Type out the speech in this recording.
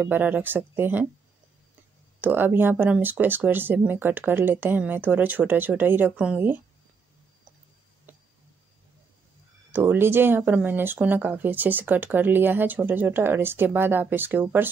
बड़ा रख सकते हैं। तो अब यहाँ पर हम इसको स्क्वायर शेप में कट कर लेते हैं। मैं थोड़ा छोटा छोटा ही रखूँगी। तो लीजिए यहाँ पर मैंने इसको ना काफ़ी अच्छे से कट कर लिया है छोटा छोटा। और इसके बाद आप इसके ऊपर